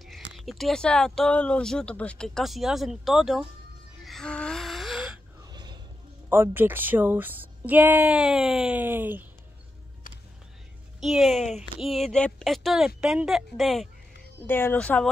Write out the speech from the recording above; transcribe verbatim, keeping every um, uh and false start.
Y tú ya sabes a todos los youtubers que casi hacen todo. Object Shows. Yay. Y, eh, y de, esto depende de, de los sabores.